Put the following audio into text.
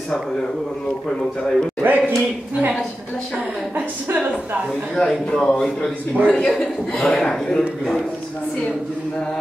Quando poi monterai Vecchi! Lasciamo perdere. Lasciatelo stare. Intro di Lorena, intro di Sì.